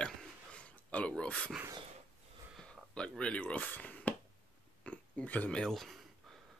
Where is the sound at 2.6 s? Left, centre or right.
Centre.